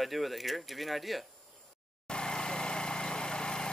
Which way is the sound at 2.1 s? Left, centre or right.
Left.